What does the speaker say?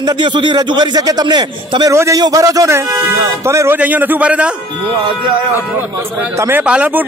15 દિવસ સુધી રજૂ કરી શકે તમને. તમે રોજ અહીંયા ઉભા રહો છો ને? તમે રોજ અહીંયા નથી ઉભા રહેતા? તમે પાલનપુર.